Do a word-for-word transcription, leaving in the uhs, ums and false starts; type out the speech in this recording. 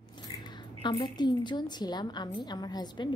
আমরা তিনজন ছিলাম, আমি, আমার হাজব্যান্ড।